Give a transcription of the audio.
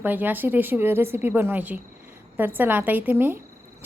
पाहिजे अशी रेसिपी बनवायची. तर चला, आता इथे मी.